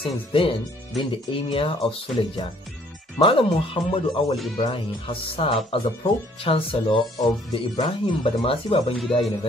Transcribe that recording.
Since then, being the Emir of Suleja. Malam Muhammadu Awal Ibrahim has served as the Pro-Chancellor of the Ibrahim Badamasi Babangida University.